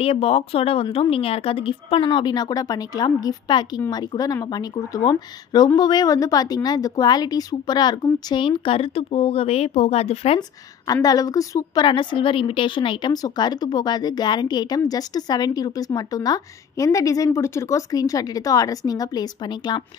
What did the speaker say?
பாக்ஸோட வந்துடும். நீங்கள் யாருக்காவது கிஃப்ட் பண்ணணும் அப்படின்னா கூட பண்ணிக்கலாம். கிஃப்ட் பேக்கிங் மாதிரி கூட நம்ம பண்ணி கொடுத்துருவோம். ரொம்பவே வந்து பார்த்திங்கன்னா இந்த குவாலிட்டி சூப்பராக இருக்கும். செயின் கருத்து போகவே போகாது ஃப்ரெண்ட்ஸ். அந்த அளவுக்கு சூப்பரான silver imitation item. So கருத்து போகாது, guarantee item. Just 70 rupees மட்டும்தான். எந்த டிசைன் பிடிச்சிருக்கோ ஸ்க்ரீன்ஷாட் எடுத்து ஆர்டர்ஸ் நீங்கள் ப்ளேஸ் பண்ணிக்கலாம்.